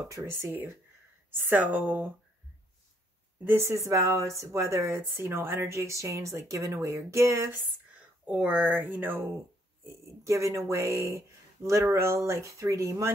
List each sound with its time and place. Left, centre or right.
0.1 s speech: right
3.4 s speech: right
8.3 s speech: centre
10.0 s speech: right